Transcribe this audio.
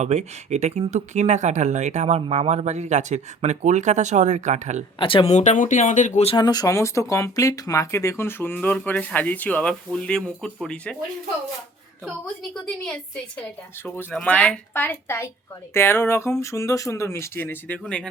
হবে। এটা কিন্তু কেনা কাঁঠাল নয়, এটা আমার মামার বাড়ির গাছের, মানে কলকাতা শহরের কাঁঠাল। আচ্ছা, মোটামুটি আমাদের গোছানো সমস্ত কমপ্লিট। মাকে দেখুন সুন্দর করে সাজিয়েছি, আবার ফুল দিয়ে মুকুট পরিয়েছে। ওরে বাবা, সবুজ নিকুতি নিয়ে এসছে এই ছেলেটা। সবুজ না, মায়ের পারে তাই করে। 13 রকম সুন্দর সুন্দর মিষ্টি এনেছি দেখুন এখানে।